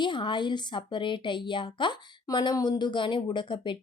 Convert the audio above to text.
Oil separate అయ్యాక మనం ముందుగానే ఉడకపెట్టి.